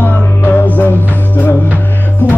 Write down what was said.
Но завтра.